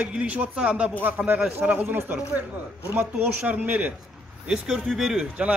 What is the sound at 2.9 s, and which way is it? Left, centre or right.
Speech, right.